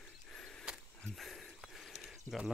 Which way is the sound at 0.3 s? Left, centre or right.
Centre.